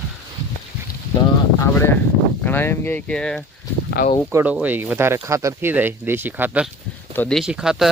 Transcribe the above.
તો આપણે ઘણા એમ કહે કે આવો ઉકળો હોય, વધારે ખાતર થઈ જાય, દેશી ખાતર, તો દેશી ખાતર.